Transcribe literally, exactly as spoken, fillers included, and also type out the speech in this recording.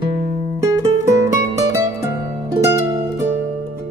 (no speech)